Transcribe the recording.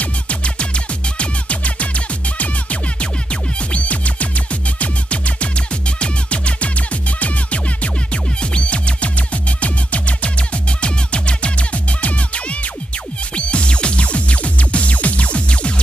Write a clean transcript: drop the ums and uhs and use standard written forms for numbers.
(no speech)